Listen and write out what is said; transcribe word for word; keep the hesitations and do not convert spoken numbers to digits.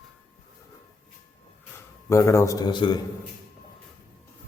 ಮೇಲ್ಗಡೆ ಒಂದು ಸ್ಟೇರ್ಸ್ ಇದೆ.